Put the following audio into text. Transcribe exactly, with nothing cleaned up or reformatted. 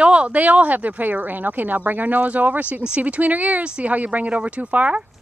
All, they all have their favorite rein. Okay, now bring her nose over so you can see between her ears. See how you bring it over too far?